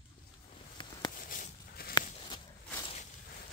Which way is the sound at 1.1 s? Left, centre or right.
Left.